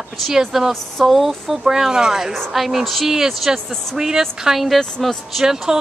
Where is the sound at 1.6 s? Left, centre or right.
Centre.